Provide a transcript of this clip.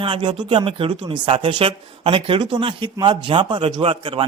જણાવ્યું હતું કે અમે ખેડૂતોની સાથે છે અને ખેડૂતોના હિતમાં જ્યાં પણ રજૂઆત કરવાની.